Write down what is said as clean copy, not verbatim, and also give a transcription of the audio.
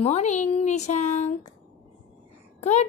Morning Nishank. Good.